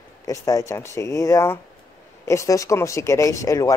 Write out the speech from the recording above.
Que está hecha enseguida. Esto es como si queréis, en lugar